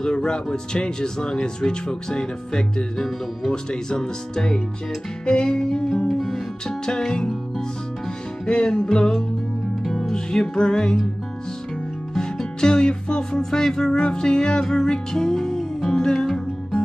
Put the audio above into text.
The right words change as long as rich folks ain't affected, and the war stays on the stage and entertains and blows your brains until you fall from favor of the Ivory Kingdom.